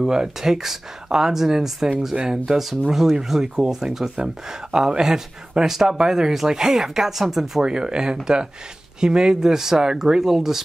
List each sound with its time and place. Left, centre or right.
0.0 s speech: centre
7.6 s speech: centre